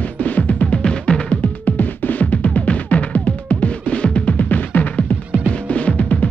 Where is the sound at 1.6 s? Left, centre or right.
Left.